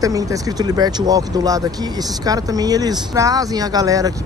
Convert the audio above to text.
Também tá escrito Liberty Walk do lado aqui. Esses caras também, eles trazem a galera aqui.